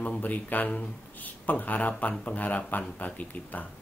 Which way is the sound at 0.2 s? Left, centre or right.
Left.